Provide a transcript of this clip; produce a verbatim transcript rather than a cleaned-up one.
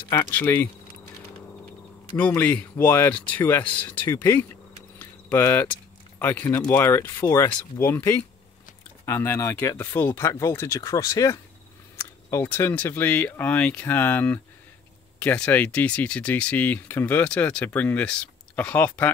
Actually normally wired two S two P, but I can wire it four S one P, and then I get the full pack voltage across here. Alternatively, I can get a D C to D C converter to bring this a half pack.